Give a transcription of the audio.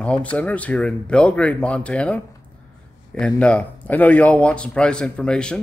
Home Centers here in Belgrade, Montana. And I know y'all want some price information.